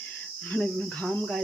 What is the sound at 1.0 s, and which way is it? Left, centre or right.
Speech, left.